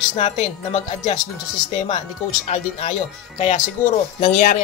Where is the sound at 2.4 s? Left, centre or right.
Left.